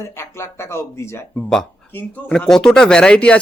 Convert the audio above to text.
1 লাখ টাকা অবধি যায়। বাহ, কিন্তু মানে কতটা ভ্যারাইটি আছে।